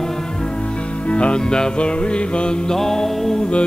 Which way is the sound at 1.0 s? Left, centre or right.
Left.